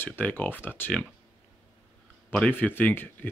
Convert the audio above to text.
You take off that shim. But if you think